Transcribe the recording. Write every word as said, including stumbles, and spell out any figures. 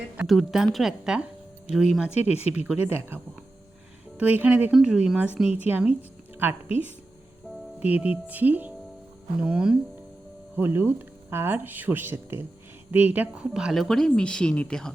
দুর্দান্ত একটা রুই মাছের রেসিপি করে দেখাবো। তো এখানে দেখুন রুই মাছ নিয়েছি আমি আট পিস। দিয়ে দিচ্ছি নুন, হলুদ আর সর্ষের তেল দিয়ে এটা খুব ভালো করে মিশিয়ে নিতে হবে।